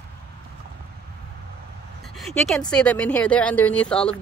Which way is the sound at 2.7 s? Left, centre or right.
Centre.